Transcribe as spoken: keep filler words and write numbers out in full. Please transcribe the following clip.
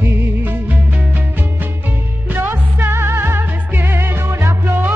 No sabes que en una flor.